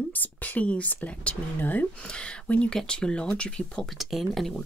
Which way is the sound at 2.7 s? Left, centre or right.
Centre.